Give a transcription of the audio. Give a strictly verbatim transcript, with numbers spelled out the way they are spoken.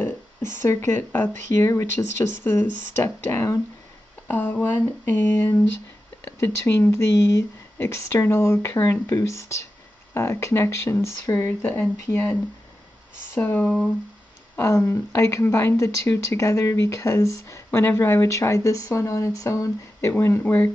Circuit up here, which is just the step down uh, one, and between the external current boost uh, connections for the N P N. So um, I combined the two together because whenever I would try this one on its own, it wouldn't work.